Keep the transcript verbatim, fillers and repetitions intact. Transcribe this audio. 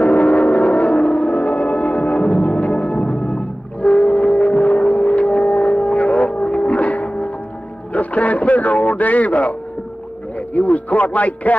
Just can't figure old Dave out. If you was caught like cat.